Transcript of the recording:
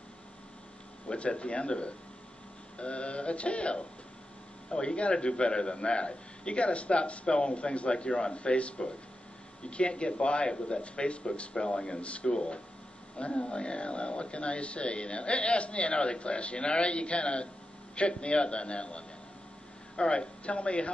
What's at the end of it? A tail. Oh, you got to do better than that. You got to stop spelling things like you're on Facebook. You can't get by with that Facebook spelling in school. Well, yeah, well, what can I say, you know? Ask me another question, all right? You kind of tricked me up on that one, you know. All right, tell me how.